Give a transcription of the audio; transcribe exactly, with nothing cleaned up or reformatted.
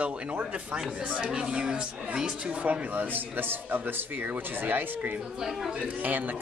So in order to find this, you need to use these two formulas of the sphere, which is the ice cream, and the